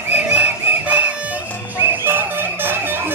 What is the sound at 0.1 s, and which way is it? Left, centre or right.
Music, right.